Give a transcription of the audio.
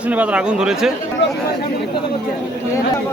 বাজার আগুন ধরেছে।